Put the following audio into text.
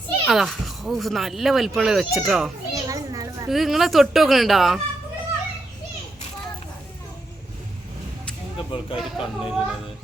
അതാ, ഓ നല്ല വലിപ്പമുള്ള വെച്ചിട്ടോ. ഇത് നിങ്ങളെ തൊട്ട് നോക്കണുണ്ടോ? എന്താ കണ്ണെഴുതുന്നത്?